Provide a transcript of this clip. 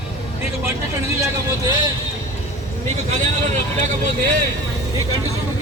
నీకు బడ్జెట్ నిధి లేకపోతే, నీకు ఖజానాలో డబ్బు లేకపోతే, నీ కంటి చూపు.